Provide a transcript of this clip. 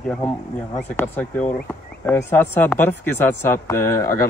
कि हम यहाँ से कर सकते हैं। और साथ साथ बर्फ़ के साथ साथ अगर।